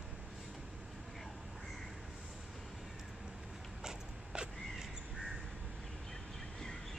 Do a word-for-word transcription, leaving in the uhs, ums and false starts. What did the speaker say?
(no speech)